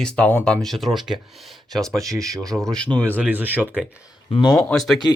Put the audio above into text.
Міста, вон там ще трошки. Зараз почищу вже вручную залізощоткою. Но ось такий.